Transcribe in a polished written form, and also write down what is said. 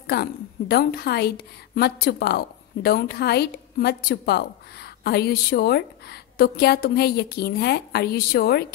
Come, don't hide, मत छुपाओ। Don't hide, मत छुपाओ। Are you sure? तो क्या तुम्हें यकीन है? Are you sure?